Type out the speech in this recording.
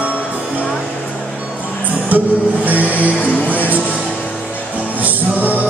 For bootleg whiskey, the sun.